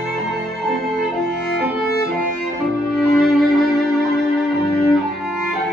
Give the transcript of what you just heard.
(no speech)